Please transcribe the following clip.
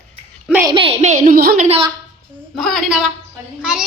మే మే మే, నువ్వు మొహం కడిగినావా? మొహం కడిగినావా?